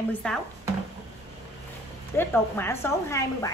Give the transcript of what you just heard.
26. Tiếp tục mã số 27.